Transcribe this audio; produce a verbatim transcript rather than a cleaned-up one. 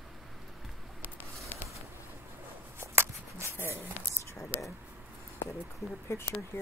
Okay, let's try to get a clear picture here.